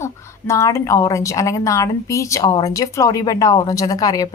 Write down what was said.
നാടൻ ഓറഞ്ച് അല്ലെങ്കിൽ നാടൻ പീച്ച് ഓറഞ്ച്, ഫ്ലോറിബണ്ട ഓറഞ്ച് എന്നൊക്കെ അറിയപ്പെടുന്നത്.